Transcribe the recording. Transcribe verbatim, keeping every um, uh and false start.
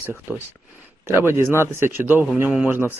Хтось. Треба дізнатися, чи довго в ньому можна.